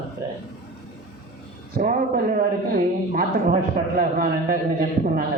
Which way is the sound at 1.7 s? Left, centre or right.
Right.